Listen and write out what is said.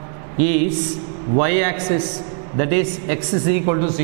is y-axis, that is x is equal to